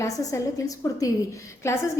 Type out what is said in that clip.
ಕ್ಲಾಸಸ್ಸಲ್ಲೇ ತಿಳಿಸ್ಕೊಡ್ತೀವಿ. Classes.